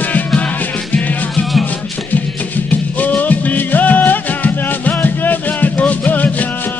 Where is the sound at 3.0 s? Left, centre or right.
Left.